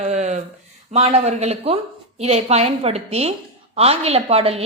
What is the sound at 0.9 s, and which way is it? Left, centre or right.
A woman's voice, right.